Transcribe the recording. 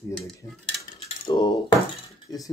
ये देखिए, तो इसी।